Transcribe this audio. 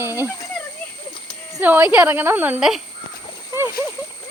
സ്നോയ്ക്ക് ഇറങ്ങണമെന്നുണ്ട്.